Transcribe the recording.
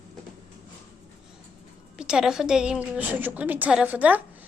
Bir tarafı dediğim gibi sucuklu, bir tarafı da